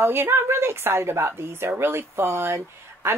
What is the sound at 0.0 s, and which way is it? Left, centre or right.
Speech, right.